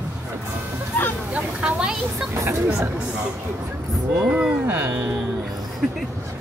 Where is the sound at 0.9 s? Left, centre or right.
Left.